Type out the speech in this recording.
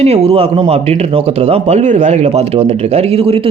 உருவாக்கணும் அப்படின்ற நோக்கத்துல தான் பல்வேறு வேலைகளை பார்த்துட்டு வந்துட்டு இருக்காரு. இது குறித்து